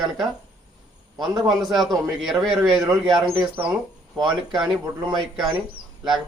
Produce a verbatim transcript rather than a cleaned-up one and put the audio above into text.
కనుక వందకు వంద శాతం మీకు ఇరవై ఇరవై ఐదు రోజులు గ్యారంటీ ఇస్తాము. పాలుకి కానీ, బుడ్ల మైక్ కానీ లేకపోతే.